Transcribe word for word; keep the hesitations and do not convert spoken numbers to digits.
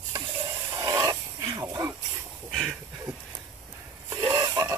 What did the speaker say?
Ow.